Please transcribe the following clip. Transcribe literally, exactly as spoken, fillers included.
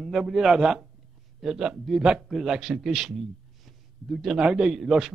বলি রাধা, এটা দুই ভাগ করে রাখছেন কৃষ্ণই, দুইটা না হলে রস।